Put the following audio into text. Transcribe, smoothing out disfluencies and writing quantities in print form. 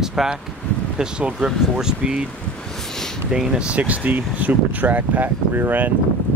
X-Pack, pistol grip 4-speed, Dana 60, Super Track Pack rear end.